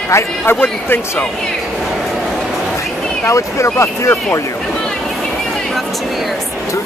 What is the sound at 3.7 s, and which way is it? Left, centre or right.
Speech, left.